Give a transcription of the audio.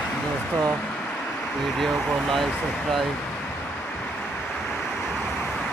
दोस्तों वीडियो को like subscribe.